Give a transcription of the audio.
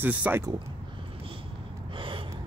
Cycle.